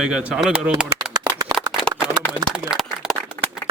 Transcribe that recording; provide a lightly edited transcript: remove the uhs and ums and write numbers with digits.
చాలా గర్వపడతాను. చాలా మంచిగా.